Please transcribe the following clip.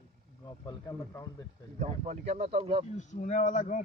गाँव पालिका में कौन बेच? गाँव पालिका में तो उहे सुने वाला गाँव।